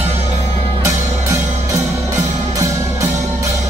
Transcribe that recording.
(no speech)